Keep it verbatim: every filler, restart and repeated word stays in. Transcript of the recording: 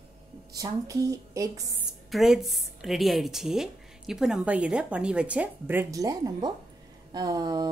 Chunky egg spreads ready ஆயிடுச்சு. இப்போ நம்ம இதை பண்ணி வச்ச ப்ரெட்டில் நம்ம.